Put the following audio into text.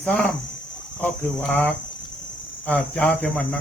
3ก็คือว่า เจ้าที่มันนั่ง